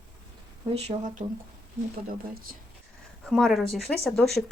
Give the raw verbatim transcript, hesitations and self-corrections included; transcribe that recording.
Вищого гатунку. Мені подобається. Хмари розійшлися, дощик.